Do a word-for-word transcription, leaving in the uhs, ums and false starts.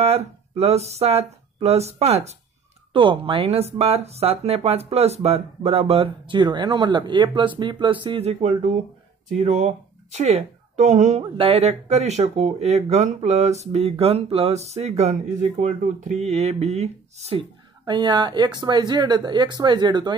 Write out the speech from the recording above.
બાર plus સાત plus પાંચ, તો માઇનસ બાર, સાત ને પાંચ પ્લસ બાર બરાબર જીરો. એનો મતલબ A plus B plus C is equal to zero છે. તો હું ડાયરેક્ટ કરી શકું, એ ઘન પ્લસ બી ઘન પ્લસ સી ઘન is equal to three A B C. અહીંયા X Y Z, X Y Z તો.